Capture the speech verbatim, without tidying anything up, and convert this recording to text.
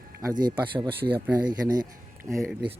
আর যে পাশাপাশি আপনার এখানে।